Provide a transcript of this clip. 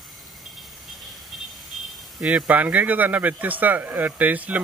ഈ പാൻകേക്ക് തന്നെ വ്യത്യസ്ത ടേസ്റ്റിലും.